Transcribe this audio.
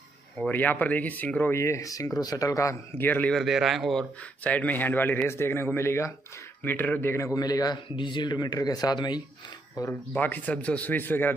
और यहाँ पर देखिए सिंक्रो, ये सिंक्रो शटल का गियर लीवर दे रहा है और साइड में हैंड वाली रेस देखने को मिलेगा, मीटर देखने को मिलेगा डिजिटल मीटर के साथ में ही। और बाकी सब जो स्विच वगैरह।